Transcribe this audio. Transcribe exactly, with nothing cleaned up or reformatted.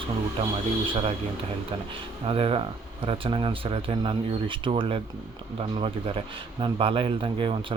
ಊಟ ಮಾಡಿ ಹುಷಾರಾಗಿ ಅಂತ ಹೇಳ್ತಾನೆ. ಅದೇ ರಚನಾಂಗೆ ಅನಿಸ್ತಿರತ್ತೆ, ನಾನು ಇವ್ರು ಇಷ್ಟು ಒಳ್ಳೆ ಧನವಾಗಿದ್ದಾರೆ, ನಾನು ಬಾಲ ಹೇಳ್ದಂಗೆ ಒಂದು ಸಲ.